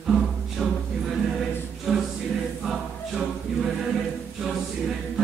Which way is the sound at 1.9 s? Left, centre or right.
Centre.